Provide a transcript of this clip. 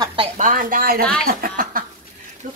แตะบ้านได้นะ ได้เหรอคะ ลูก